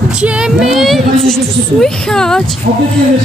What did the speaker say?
Idziemy! Coś tu słychać.